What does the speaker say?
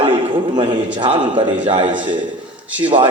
ઘૂંટમહી જાન તરી જાય છે. શિવાય.